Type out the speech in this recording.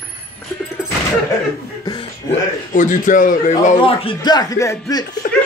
What'd you tell her? They lost? I'm rocking back of that bitch.